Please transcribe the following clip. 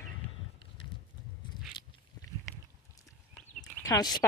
Can't spy.